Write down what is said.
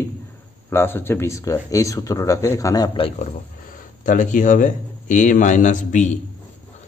Plus হচ্ছে B square. এই সূত্রটাকে এখানে অ্যাপ্লাই করব। তাহলে কি হবে? এ মাইনাস বি।